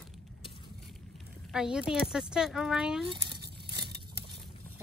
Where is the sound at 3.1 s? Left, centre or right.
Centre.